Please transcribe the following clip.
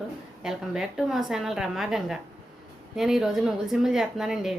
Welcome back to మా channel రమాగంగా. నేను ఈరోజు నువ్వుల సిమ్ములు చేస్తున్నానండి.